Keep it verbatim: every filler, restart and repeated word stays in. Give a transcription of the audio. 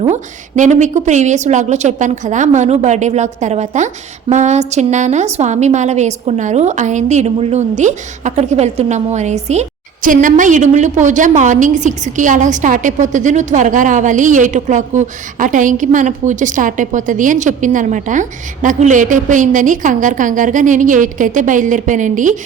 నేను మీకు ప్రీవియస్ వ్లాగ్లో చెప్పాను కదా, మను బర్త్డే వ్లాగ్ తర్వాత మా చిన్నాన్న స్వామి మాల వేసుకున్నారు, అయింది ఇడుముళ్ళు ఉంది, అక్కడికి వెళ్తున్నాము అనేసి. చిన్నమ్మ ఇడుముళ్ళు పూజ మార్నింగ్ సిక్స్కి అలా స్టార్ట్ అయిపోతుంది, నువ్వు త్వరగా రావాలి, ఎయిట్ ఓ క్లాక్ ఆ టైంకి మన పూజ స్టార్ట్ అయిపోతుంది అని చెప్పింది అనమాట. నాకు లేట్ అయిపోయిందని కంగారు కంగారుగా నేను ఎయిట్కి అయితే బయలుదేరిపోయానండి.